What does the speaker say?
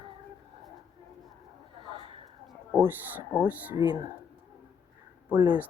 Ось він. Полезний.